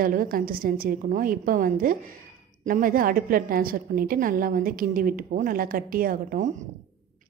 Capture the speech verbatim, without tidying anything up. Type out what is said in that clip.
அளவுக்கு கன்சிஸ்டன்சி இருக்கணும். இப்போ வந்து நம்ம இதை அடுப்பில் ட்ரான்ஸ்ஃபர் பண்ணிவிட்டு நல்லா வந்து கிண்டி விட்டுப்போம். நல்லா கட்டியாகட்டும்.